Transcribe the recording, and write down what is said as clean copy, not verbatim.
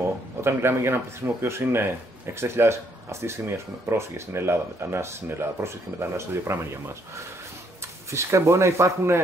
Όταν μιλάμε για έναν πληθυσμό ο οποίος είναι 60.000 αυτή τη στιγμή, ας πούμε, πρόσφυγες στην Ελλάδα, μετανάστες στην Ελλάδα, πρόσφυγες και μετανάστες το ίδιο πράγμα είναι για μας. Φυσικά μπορεί να υπάρχουν.